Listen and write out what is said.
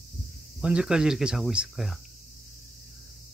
언제까지 이렇게 자고 있을 거야?